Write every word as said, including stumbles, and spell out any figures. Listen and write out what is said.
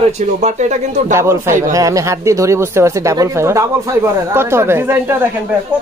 ছিল, বাট এটা কিন্তু ডাবল ফাইবার। হ্যাঁ, আমি হাত দিয়ে ধরে বুঝতে পারছি double fibre. Double ফাইবারের। কত হবে? ডিজাইনটা দেখেন ভাই।